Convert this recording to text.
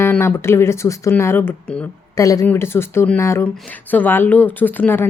నా బుట్టల వీడియో చూస్తున్నారు, tailoring video చూస్తూ ఉన్నారు. సో వాళ్ళు చూస్తున్నారని.